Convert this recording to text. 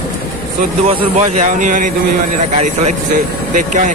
14 বছর বয়সে এখনই মানে তুমি মানে একটা গাড়ি চালাইতেছে দেখে অনেক।